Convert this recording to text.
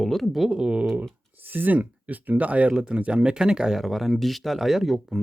Olur. Bu sizin üstünde ayarladığınız, yani mekanik ayar var. Hani dijital ayar yok bunda.